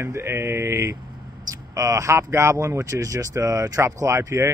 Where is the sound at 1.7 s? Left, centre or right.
Right.